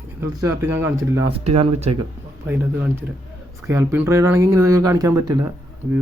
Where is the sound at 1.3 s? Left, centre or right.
Right.